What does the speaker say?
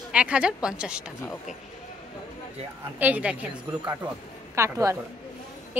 1050 টাকা। ওকে, এই যে দেখেন কাটওয়ার্ক। কাটওয়ার্ক।